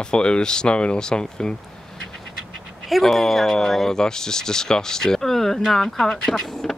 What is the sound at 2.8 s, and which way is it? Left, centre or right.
Speech, centre.